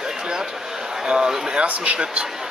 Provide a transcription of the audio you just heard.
Erklärt. Im ersten Schritt.